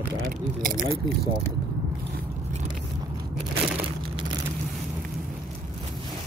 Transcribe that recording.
These are lightly salted.